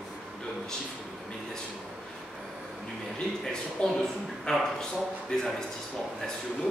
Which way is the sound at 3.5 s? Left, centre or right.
Centre.